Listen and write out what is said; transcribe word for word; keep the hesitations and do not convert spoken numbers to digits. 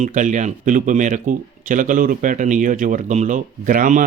కళ్యాణ్ పిలుపు మేరకు చిలకలూరుపేట నియోజకవర్గంలో గ్రామ.